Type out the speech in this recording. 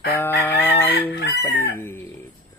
Pang paligid.